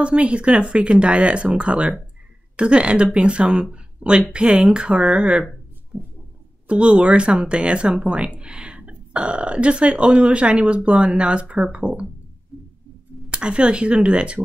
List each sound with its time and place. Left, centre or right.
0.0 s speech: right
3.7 s a sound: right
4.3 s speech: right
6.7 s speech: right
13.3 s speech: right